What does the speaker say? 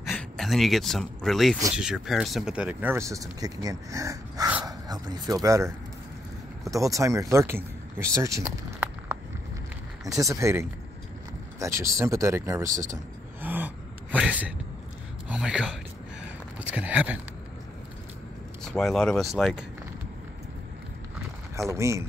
And then you get some relief, which is your parasympathetic nervous system kicking in, helping you feel better. But the whole time you're lurking, you're searching, anticipating. That's your sympathetic nervous system. What is it? Oh my God, what's going to happen? That's why a lot of us like Halloween.